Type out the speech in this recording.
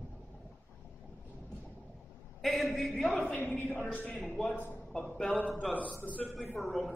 And the other thing we need to understand what a belt does, specifically for a Roman.